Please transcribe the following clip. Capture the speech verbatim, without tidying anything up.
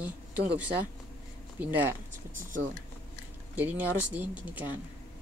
Itu nggak bisa pindah seperti itu. Jadi ini harus diginikan.